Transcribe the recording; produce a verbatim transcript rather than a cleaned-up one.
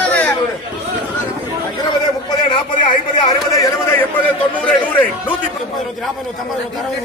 இருபது, முப்பது, நாற்பது, ஐம்பது, அறுபது, எழுபது, எண்பது, தொண்ணூறு, நூறு, நூத்தி முப்பது, நூத்தி நாற்பது, நூத்தி ஐம்பது, நூத்தி அறுபது.